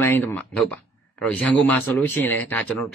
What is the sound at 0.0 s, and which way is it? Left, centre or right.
Speech, centre.